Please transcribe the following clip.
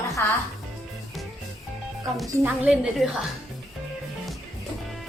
นะคะ ก็มีที่นั่งเล่นได้ด้วยค่ะ